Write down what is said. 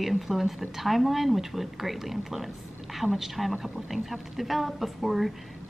Influence the timeline, which would greatly influence how much time a couple of things have to develop before.